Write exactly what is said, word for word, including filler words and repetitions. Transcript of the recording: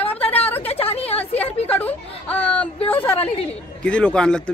जबाबदारी आरोग्याच्या आणि सीआरपी कडून बीडीओ सरांनी दिली. किती लोक आणलात तुम्ही?